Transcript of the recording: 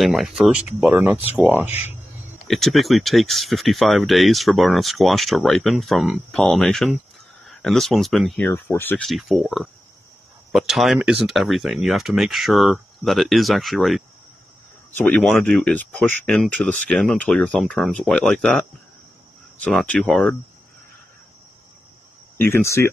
My first butternut squash. It typically takes 55 days for butternut squash to ripen from pollination, and this one's been here for 64. But time isn't everything. You have to make sure that it is actually ready. So what you want to do is push into the skin until your thumb turns white like that. So not too hard. You can see